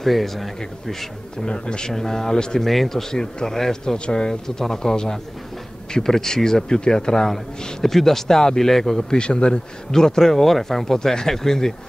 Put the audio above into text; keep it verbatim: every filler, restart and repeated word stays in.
Spese anche, capisci? Come, come scena, allestimento, sì, tutto il resto, cioè tutta una cosa più precisa, più teatrale, è più da stabile, ecco, capisci? Andare, dura tre ore, fai un po' te, quindi.